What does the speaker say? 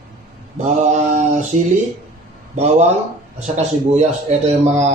Sili, bawang, at saka sibuyas. Ito yung mga